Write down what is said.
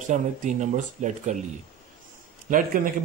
से हमने तीन नंबर सेलेक्ट कर लिए। सेलेक्ट करने के।